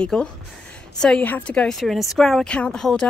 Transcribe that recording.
Legal. So you have to go through an escrow account holder.